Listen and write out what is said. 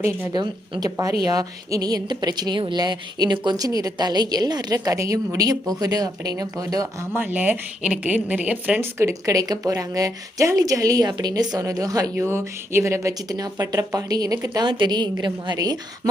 அப்படின்னதும், இங்கே பாரியா, இனி எந்த பிரச்சனையும் இல்லை, இன்னும் கொஞ்ச நேரத்தால் எல்லார கதையும் முடிய போகுது அப்படின்னு போதும், ஆமாம்ல எனக்கு நிறைய ஃப்ரெண்ட்ஸ் கிடைக்க போகிறாங்க, ஜாலி ஜாலி அப்படின்னு சொன்னதும், ஐயோ இவரை வச்சுட்டு நான் படுற பாடு எனக்கு தான் தெரியுங்கிற மாதிரி.